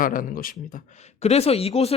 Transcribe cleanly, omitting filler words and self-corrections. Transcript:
것입니다. 그래서 이곳을